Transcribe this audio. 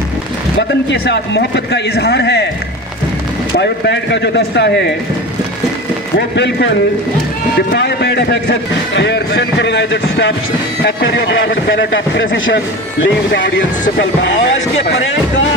वतन के साथ मोहब्बत का इजहार है। पाइप बैंड का जो दस्ता है वो बिल्कुल the pipe band of exit their synchronized steps, a choreographed ballet of precision leave the audience spellbound. आज के परेड का।